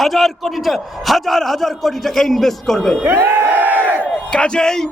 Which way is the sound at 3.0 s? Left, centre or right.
Right.